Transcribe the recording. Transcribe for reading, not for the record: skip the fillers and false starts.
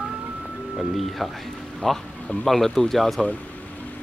很厉害，好，很棒的度假村。